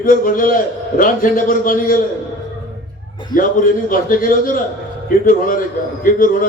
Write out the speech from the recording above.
किटवेल भरलेला आहे, रान शेंड्यापर्यंत पाणी गेलंय. यापूर्वी यांनीच भाषण केलं होतं ना, किटवेल होणार आहे का, किटवेल होणार.